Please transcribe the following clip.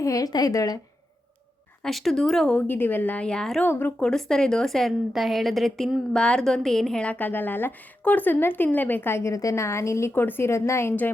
ಹೇಳ್ತಾ ಇದ್ದಾಳೆ. ಅಷ್ಟು ದೂರ ಹೋಗಿದ್ದೀವಲ್ಲ, ಯಾರೋ ಒಬ್ಬರು ಕೊಡಿಸ್ತಾರೆ ದೋಸೆ ಅಂತ ಹೇಳಿದ್ರೆ ತಿನ್ನಬಾರ್ದು ಅಂತ ಏನು ಹೇಳೋಕ್ಕಾಗಲ್ಲ ಅಲ್ಲ, ಕೊಡ್ಸಿದ್ಮೇಲೆ ತಿನ್ನಲೇಬೇಕಾಗಿರುತ್ತೆ. ನಾನಿಲ್ಲಿ ಕೊಡಿಸಿರೋದನ್ನ ಎಂಜಾಯ್.